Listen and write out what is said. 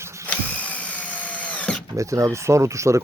Metin abi son rotuşları.